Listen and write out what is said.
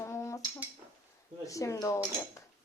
Olmasın. Şimdi olacak.